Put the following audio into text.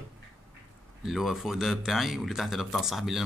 اللي هو فوق ده بتاعي واللي تحت ده بتاع صاحبي اللي أنا.